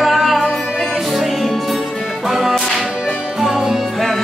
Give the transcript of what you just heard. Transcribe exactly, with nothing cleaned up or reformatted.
Proudly sings in the palm of her.